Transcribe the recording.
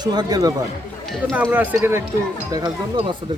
সৌভাগ্যের ব্যাপার। এই জন্য আমরা আসছি এখানে একটু দেখার জন্য বাচ্চাদের।